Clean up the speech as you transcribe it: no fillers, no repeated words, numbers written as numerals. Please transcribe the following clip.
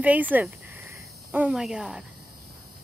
Invasive. Oh my god.